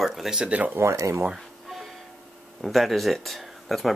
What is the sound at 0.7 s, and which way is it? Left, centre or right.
Speech, right.